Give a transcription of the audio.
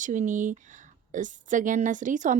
अश्विनी. सगळ्यांना श्री स्वामी.